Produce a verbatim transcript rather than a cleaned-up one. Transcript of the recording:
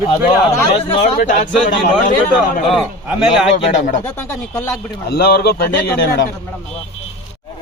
ಅದು ನೋಡ್ಬಿಟ್ಟು ಹಾಕ್ಸಿ ಮೇಡಮ್, ನೋಡ್ಬಿಟ್ಟು, ಹಾ, ಆಮೇಲೆ ಹಾಕಿ. ಬೇಡ ಮೇಡಮ್. ಅದೇ ತನಕ ನೀವು ಕಲ್ಲು ಹಾಕ್ಬಿಡ್ರಿ ಮೇಡಮ್. ಅಲ್ಲವರೆಗೂ ಪೆಂಡಿಂಗ್ ಇದೆ ಮೇಡಮ್. ಮೇಡಮ್ ನಾವು.